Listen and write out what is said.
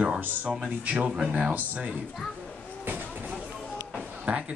There are so many children now saved. Back in